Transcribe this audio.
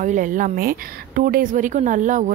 Oil எல்லாமே 2 days வரைக்கும் நல்லா.